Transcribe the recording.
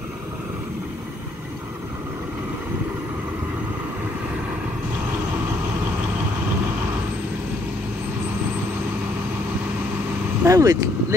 Oh, it's